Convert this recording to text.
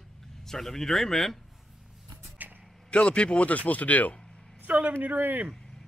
Start living your dream, man. Tell the people what they're supposed to do. Start living your dream.